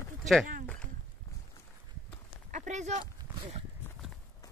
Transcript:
C'è. Ha preso.